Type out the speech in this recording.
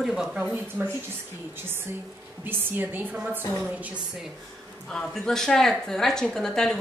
Проводит тематические часы, беседы, информационные часы. Приглашает Радченко Наталью.